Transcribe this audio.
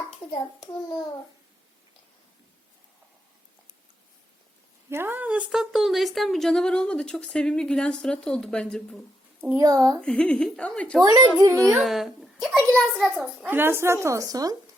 Bunu. Ya nasıl tatlı oldu Eslem, bu canavar olmadı. Çok sevimli gülen surat oldu bence bu. Yo. Ama çok Böyle tatlı. gülüyor. Ya da gülen surat olsun. Gülen surat olsun.